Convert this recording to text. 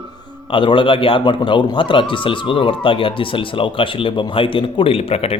ಅದರೊಳಗಾಗಿ ಯಾರು ಮಾಡ್ಕೊಂಡ್ರೆ ಅವ್ರು ಮಾತ್ರ ಅರ್ಜಿ ಸಲ್ಲಿಸ್ಬೋದು, ಹೊರತಾಗಿ ಅರ್ಜಿ ಸಲ್ಲಿಸಲು ಅವಕಾಶ ಇಲ್ಲ ಎಂಬ ಮಾಹಿತಿಯನ್ನು ಕೂಡ ಇಲ್ಲಿ ಪ್ರಕಟಣೆ.